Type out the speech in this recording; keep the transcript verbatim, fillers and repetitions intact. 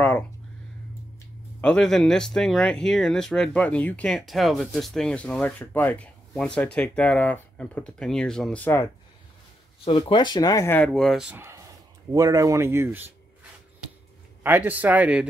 Throttle. Other than this thing right here and this red button, you can't tell that this thing is an electric bike once I take that off and put the panniers on the side. So the question I had was, what did I want to use? I decided.